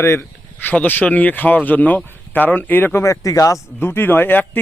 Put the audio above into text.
সদস্য নিয়ে খাওয়ার জন্য, কারণ এরকম একটি গাছ দুটি নয়, একটি।